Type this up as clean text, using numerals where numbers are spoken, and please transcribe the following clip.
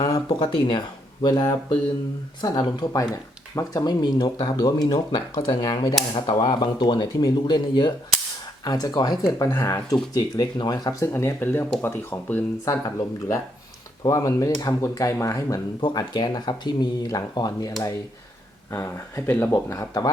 ปกติเนี่ยเวลาปืนสั้นอัดลมทั่วไปเนี่ยมักจะไม่มีนกนะครับ หรือว่ามีนกเนี่ยก็จะง้างไม่ได้นะครับ แต่ว่าบางตัวเนี่ยที่มีลูกเล่นเยอะ อาจจะก่อให้เกิดปัญหาจุกจิกเล็กน้อยครับ ซึ่งอันนี้เป็นเรื่องปกติของปืนสั้นอัดลมอยู่แล้ว เพราะว่ามันไม่ได้ทำกลไกมาให้เหมือนพวกอัดแก๊สนะครับ ที่มีหลังอ่อนมีอะไร ให้เป็นระบบนะครับ แต่ว่า